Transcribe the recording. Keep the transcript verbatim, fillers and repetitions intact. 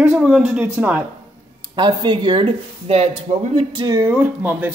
Here's what we're going to do tonight. I figured that what we would do, Mom, they've